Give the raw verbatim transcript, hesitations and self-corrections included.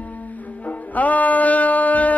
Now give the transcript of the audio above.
آه.